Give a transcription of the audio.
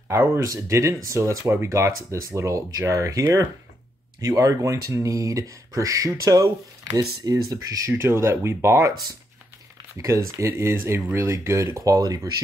Ours didn't, so that's why we got this little jar here. You are going to need prosciutto. This is the prosciutto that we bought because it is a really good quality prosciutto.